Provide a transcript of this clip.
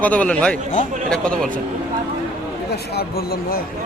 কত বললেন ভাই? এটা কত বলছেন? এটা 60 বললাম ভাই।